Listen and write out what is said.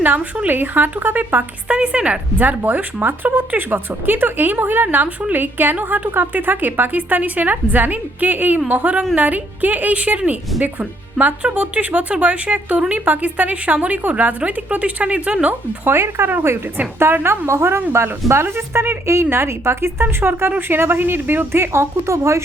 নাম শুনলেই হাঁটু কাঁপে পাকিস্তানি সেনার, যার বয়স মাত্র 32 বছর। কিন্তু এই মহিলার নাম শুনলেই কেন হাঁটু কাঁপতে থাকে পাকিস্তানি সেনার? জানেন কে এই মহরং নারী, কে এই শেরনি? দেখুন, মাত্র 32 বছর বয়সে এক তরুণী পাকিস্তানের সামরিক ও রাজনৈতিক প্রতিষ্ঠানের জন্য ভয়ের কারণ হয়ে উঠেছেন। তার নাম মহরং বালোচ। বালুচিস্তানের এই নারী পাকিস্তান সরকার ও সেনাবাহিনীর বিরুদ্ধে অকুত ভয়।